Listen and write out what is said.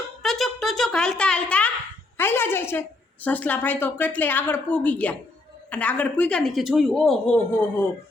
ટચુક ટચુક હાલતા હાલતા હાલ્યા જાય છે. સસલાભાઈ તો કેટલે આગળ પૂગી ગયા અને આગળ પૂગ્યા ને કે જોયું, ઓહો હો હો.